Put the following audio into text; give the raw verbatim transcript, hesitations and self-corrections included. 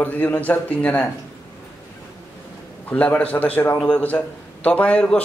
प्रतिनिधि हुनुहुन्छ, तीनजना खुल्लाबाट सदस्यहरू आउनुभएको छ। तपाईँहरूको।